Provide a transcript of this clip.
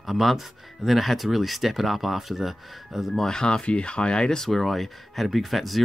a month, and then I had to really step it up after my half-year hiatus where I had a big fat